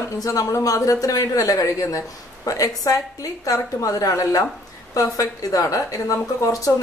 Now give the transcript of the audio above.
എന്നുവെച്ചാൽ നമ്മൾ മധുരത്തിന് വേണ്ടിയിട്ടല്ലേ കഴിക്കുന്നത്. അപ്പൊ എക്സാക്ട്ലി കറക്റ്റ് മധുരമാണെല്ലാം, പെർഫെക്റ്റ് ഇതാണ്. ഇനി നമുക്ക് കുറച്ചൊന്ന്